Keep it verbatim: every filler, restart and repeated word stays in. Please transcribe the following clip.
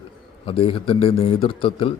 അദ്ദേഹത്തിന്റെ നേതൃത്വത്തിൽ.